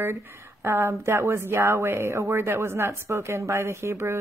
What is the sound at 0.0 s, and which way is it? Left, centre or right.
Speech, right.